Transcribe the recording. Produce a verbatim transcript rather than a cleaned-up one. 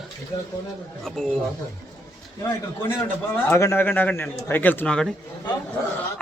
అబ్బో. ఆగండి ఆగండి ఆగండి, నేను పైకి వెళ్తున్నా, ఆగండి.